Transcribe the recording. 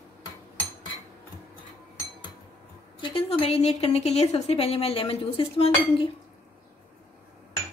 Chicken को marinate करने के लिए सबसे पहले मैं लेमन जूस इस्तेमाल करूँगी।